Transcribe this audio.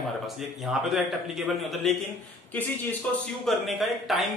हमारे पास, ये यहाँ पे तो एक्ट एप्लीकेबल नहीं होता, लेकिन किसी चीज को स्यू करने का एक टाइम।